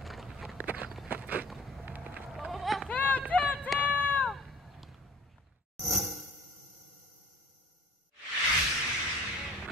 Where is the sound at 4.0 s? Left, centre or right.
Left.